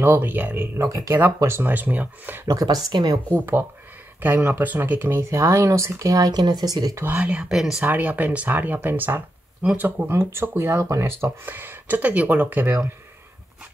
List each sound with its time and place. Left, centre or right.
0.0 s speech: right
0.7 s speech: right
1.1 s speech: right
2.4 s speech: right
3.3 s speech: right
5.3 s speech: right
7.0 s speech: right
7.8 s speech: right